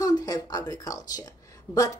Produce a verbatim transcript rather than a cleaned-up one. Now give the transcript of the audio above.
Can't have agriculture. But